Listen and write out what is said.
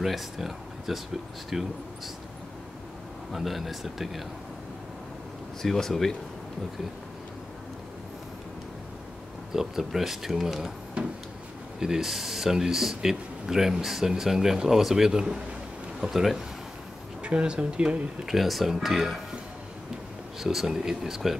Rest, yeah. Just still under anesthetic, yeah. See what's the weight? Okay. Of the breast tumor, it is 78 grams, 77 grams. What was the weight of the rat? 370, right? 370, yeah. So 78 is quite a